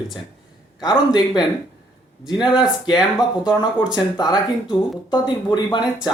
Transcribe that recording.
ফেলছেন। কারণ দেখবেন, যিনারা স্ক্যাম বা প্রতারণা করছেন তারা কিন্তু অত্যাধিক পরিমাণে।